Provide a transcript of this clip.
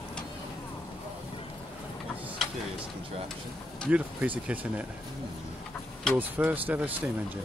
This is a curious contraption. Beautiful piece of kit in it. World's first ever steam engine.